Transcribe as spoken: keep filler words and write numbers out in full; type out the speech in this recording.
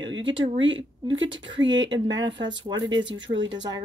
You get to re you get to create and manifest what it is you truly desire.